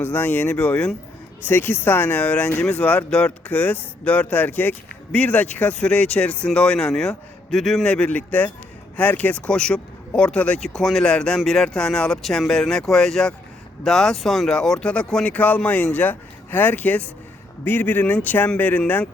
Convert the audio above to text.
Yeni bir oyun. 8 tane öğrencimiz var. 4 kız, 4 erkek. 1 dakika süre içerisinde oynanıyor. Düdüğümle birlikte herkes koşup ortadaki konilerden birer tane alıp çemberine koyacak. Daha sonra ortada koni kalmayınca herkes birbirinin çemberinden.